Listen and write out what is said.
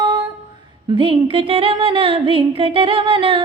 Venkataramana Venkataramana.